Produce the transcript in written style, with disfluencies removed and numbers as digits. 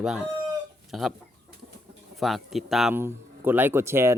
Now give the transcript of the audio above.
บ้าง นะครับ ฝากติดตามกดไลค์กดแชร์